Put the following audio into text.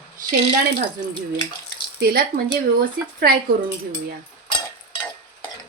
शेंगदाणे भाजून घेऊया तेलात, म्हणजे व्यवस्थित फ्राय करून घेऊया.